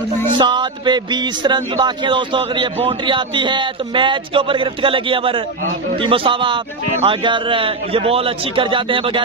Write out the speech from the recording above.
7 पे 20 रन बाकी है दोस्तों। अगर ये बाउंड्री आती है तो मैच के ऊपर गिरफ्त कर लेगी अमर टीम उसावा। अगर ये बॉल अच्छी कर जाते हैं बगैर।